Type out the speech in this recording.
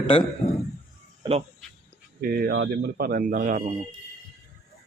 Hello, ഈ ആദ്യം മുതൽ പറയാം, എന്താണ് കാരണം?